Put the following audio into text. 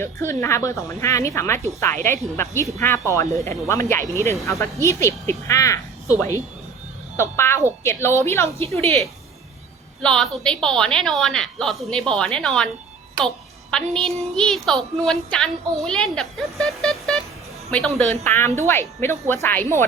อะขึ้นนะคะ เบอร์2005นี่สามารถจุสายได้ถึงแบบ25 ปอนด์เลย แต่หนูว่ามันใหญ่ไปนิดนึง เอาสัก20 15 สวย ตกปลา6-7 โล พี่ลองคิดดูดิ หล่อสุดในบ่อแน่นอนอะหล่อสุดในบ่อแน่นอน ตกปลานิลยี่สกนวลจันทร์โอ้ยเล่นแบบตึ๊ดตึ๊ดตึ๊ดตึ๊ดไม่ต้องเดินตามด้วย ไม่ต้องกลัวสายหมด